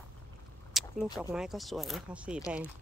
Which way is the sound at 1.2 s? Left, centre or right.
Centre.